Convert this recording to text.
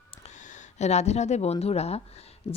রাধে রাধে বন্ধুরা।